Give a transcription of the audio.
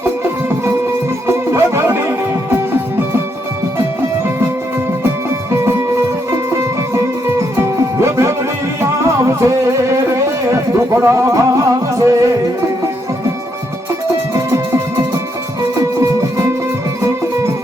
હે મેલડી, હે મેલડી આવશે રે, દુખડા ભાંગશે.